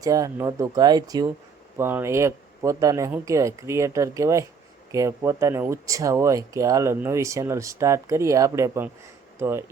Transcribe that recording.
નહોતું કાંઈ થયું, પણ એક પોતાને શું કહેવાય, ક્રિએટર કહેવાય કે પોતાને ઉત્સાહ હોય કે હાલો નવી ચેનલ સ્ટાર્ટ કરીએ આપણે પણ. તો.